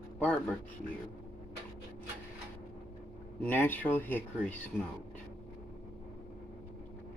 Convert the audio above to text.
Barbecue. Natural hickory smoked.